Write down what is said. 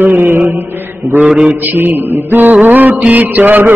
গড়েছি দুটি চরণ।